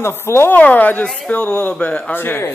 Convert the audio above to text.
The floor, I just spilled a little bit. Okay.